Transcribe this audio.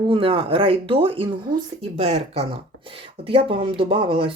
Руна Райдо, Інгус і Беркана. От я б вам додала.